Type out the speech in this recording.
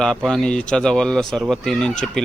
आपण हिच्याजवळ सर्व तिन्हींची.